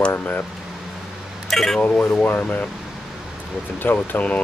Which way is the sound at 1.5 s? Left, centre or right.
Centre.